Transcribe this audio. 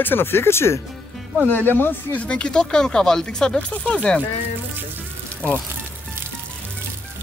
Que você não fica, Ti? Mano, ele é mansinho, você tem que ir tocando o cavalo, ele tem que saber o que você tá fazendo. É, não sei. Ó.